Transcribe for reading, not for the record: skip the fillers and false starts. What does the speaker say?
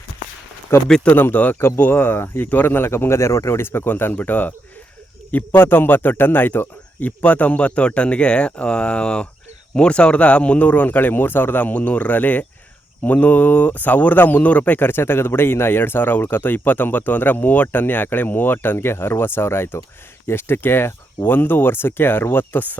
ಕಬ್ಬಿತ್ತು ನಮ್ಮದು ಕಬ್ಬು, ಈಗ ತೋರದ್ನಲ್ಲ ಕಬ್ಬಂಗದೆ ರೋಟ್ರಿ ಹೊಡಿಸ್ಬೇಕು ಅಂತ ಅಂದ್ಬಿಟ್ಟು 29 ಟನ್ ಆಯಿತು. 29 ಟನ್ಗೆ 3300 ಅಂದ್ಕೊಳ್ಳಿ. 3300ರಲ್ಲಿ 1300 ರೂಪಾಯಿ ಖರ್ಚೆ ತೆಗೆದ್ಬಿಡಿ, ಇನ್ನು 2000 ಉಳ್ಕತ್ತು. 29 ಅಂದರೆ 30 ಟನ್ನೇ ಹಾಕೊಳ್ಳಿ. 30 ಟನ್ಗೆ 60,000 ಆಯಿತು. ಎಷ್ಟಕ್ಕೆ? ಒಂದು ವರ್ಷಕ್ಕೆ 60.